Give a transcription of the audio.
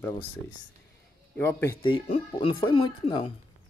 Pra vocês. Eu apertei um pouco, não foi muito não.